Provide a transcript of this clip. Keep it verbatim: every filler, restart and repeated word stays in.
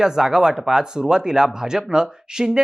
जागा वाटपात सुरुवातीला भाजपनं शिंदे.